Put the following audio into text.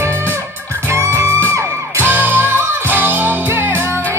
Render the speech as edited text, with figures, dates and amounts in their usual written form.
Come on home, girl.